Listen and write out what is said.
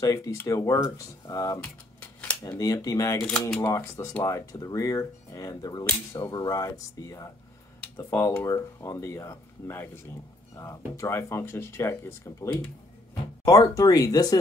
Safety still works, and the empty magazine locks the slide to the rear, and the release overrides the follower on the magazine. Dry functions check is complete. Part 3, this